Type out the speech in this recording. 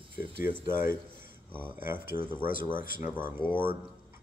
50th day after the resurrection of our Lord.